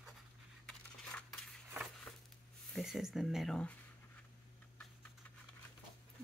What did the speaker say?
This is the middle.